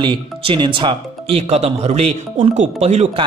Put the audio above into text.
चिनिन्छ। यी कदमहरूले उनको पहिलो।